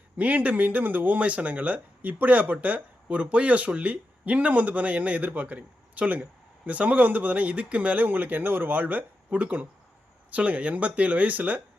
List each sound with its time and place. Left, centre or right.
0.2 s speech: right